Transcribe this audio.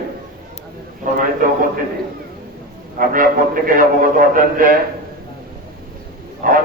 সম্মানিত উপস্থিতি, আপনারা প্রত্যেকেই অবগত আছেন যে।